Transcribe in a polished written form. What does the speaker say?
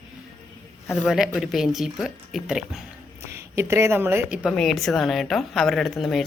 അതുപോലെ ഒരു പേഞ്ചീപ്പ്. ഇത്രയും നമ്മൾ ഇപ്പം മേടിച്ചതാണ് കേട്ടോ, അവരുടെ അടുത്തുനിന്ന്.